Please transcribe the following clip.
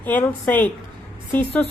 El Sheikh. শীর্ষ।